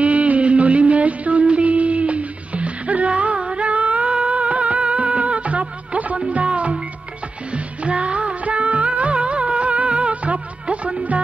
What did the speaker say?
నులిమేస్తుంది. రా రా కప్పుకుందాం, రా రా కప్పుకుందాం.